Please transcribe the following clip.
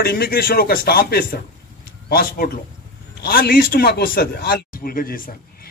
Immigration ఒక stamp వేస్తాడు పాస్పోర్ట్లో, ఆ లిస్ట్ మాకు వస్తుంది. ఆ గా చేశారు.